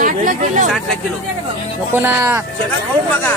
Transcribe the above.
60ला kilo. नको ना. शेंगा खाऊन बघा.